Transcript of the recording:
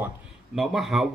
มหา